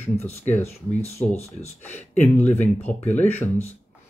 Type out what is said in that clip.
For scarce resources in living populations.